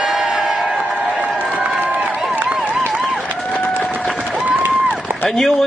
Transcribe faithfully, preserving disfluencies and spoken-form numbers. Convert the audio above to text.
And you will